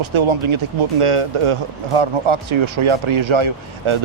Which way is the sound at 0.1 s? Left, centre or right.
Right.